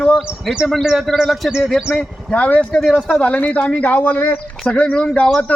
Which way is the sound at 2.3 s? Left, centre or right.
Left.